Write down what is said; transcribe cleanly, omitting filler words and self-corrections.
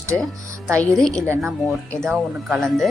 தயிர் இல்லைன்னா மோர் ஏதாவது ஒன்று கலந்து.